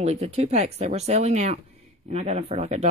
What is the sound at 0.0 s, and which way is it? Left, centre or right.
Speech, right.